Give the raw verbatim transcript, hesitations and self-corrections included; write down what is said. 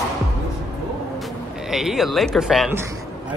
Hey, he a Laker fan.